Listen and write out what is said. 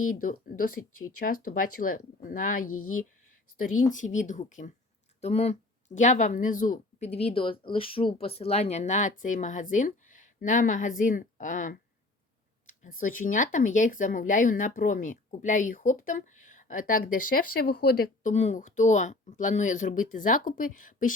Досить часто бачила на її сторінці відгуки. Тому я вам внизу під відео лишу посилання на цей магазин, на магазин з оченятами. Я їх замовляю на промі. Купляю їх оптом, так дешевше виходить. Тому хто планує зробити закупи, пишіть.